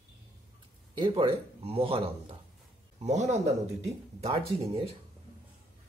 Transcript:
এরপরে মহানন্দা। মহানন্দা নদীটি দার্জিলিংয়ের।